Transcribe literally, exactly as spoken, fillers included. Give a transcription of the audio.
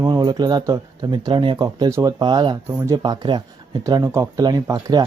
म्हणून ओळखलं जातं. तर मित्रांनो, या कॉकटेलसोबत पळाला तो म्हणजे पाखऱ्या. मित्रांनो, कॉकटेल आणि पाखऱ्या.